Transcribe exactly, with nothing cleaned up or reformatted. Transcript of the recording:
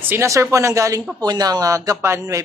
Sina sir po nanggaling pa po ng uh, Gapan.